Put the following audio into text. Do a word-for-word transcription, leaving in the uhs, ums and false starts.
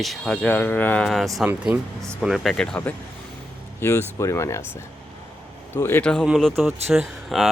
হাজার something স্পুনের packet হবে, huge পরিমাণে আছে। তো এটা মূলত হচ্ছে।